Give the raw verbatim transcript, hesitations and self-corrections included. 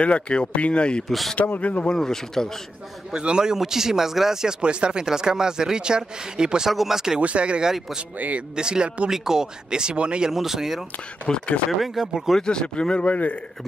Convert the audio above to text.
Es la que opina y pues estamos viendo buenos resultados. Pues don Mario, muchísimas gracias por estar frente a las cámaras de Richard y pues algo más que le guste agregar y pues eh, decirle al público de Siboney y al mundo sonidero. Pues que se vengan, porque ahorita es el primer baile.